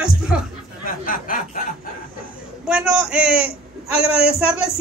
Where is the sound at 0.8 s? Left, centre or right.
Left.